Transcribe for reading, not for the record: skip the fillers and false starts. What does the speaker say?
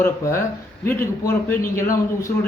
வீட்டுக்கு போகிறப்ப நீங்கள் எல்லாம் வந்து உசுரோடு.